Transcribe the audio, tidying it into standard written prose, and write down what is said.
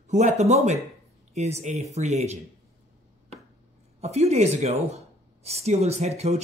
who at the moment is a free agent. A few days ago, Steelers head coach